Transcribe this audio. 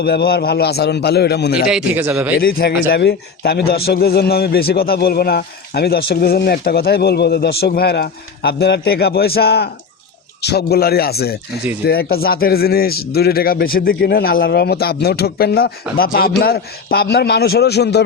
ব্যবহার ভালো আচরণ পালেও এটা মনে রাখবে। এটাই থেকে যাবে ভাই। এটাই থেকে যাবে। তা আমি দর্শকদের জন্য আমি বেশি কথা বলবো না, আমি দর্শকদের জন্য একটা কথাই বলবো যে দর্শক ভাইরা, আপনারা টাকা পয়সা সবগুলারই আছে, জি। তো একটা জাতের জিনিস 2 টাকা বেশি দিয়ে কিনেন, আল্লাহর রহমতে আপনিও ঠকবেন না, বা পাবনার মানুষেরও শুনতে হবে।